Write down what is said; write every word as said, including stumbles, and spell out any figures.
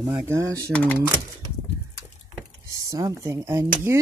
My gosh, y'all. Something unusual.